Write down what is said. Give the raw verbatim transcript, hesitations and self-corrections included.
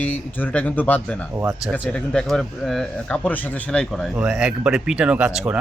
জরিটা কিন্তু বাঁধবে না। ও আচ্ছা। ঠিক আছে, এটা কিন্তু একেবারে আহ, কাপড়ের সাথে সেলাই করা। ও, একবারে পিটানো কাজ করা।